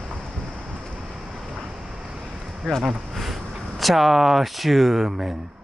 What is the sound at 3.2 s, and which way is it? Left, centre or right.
A man's voice, centre.